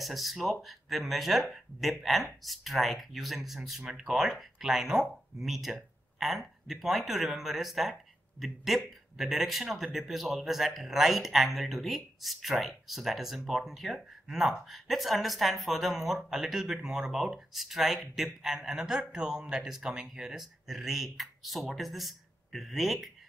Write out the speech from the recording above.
Assess slope, they measure dip and strike using this instrument called clinometer. And the point to remember is that the dip, the direction of the dip is always at right angle to the strike. So that is important here. Now, let's understand furthermore a little bit more about strike, dip, and another term that is coming here is rake. So what is this rake?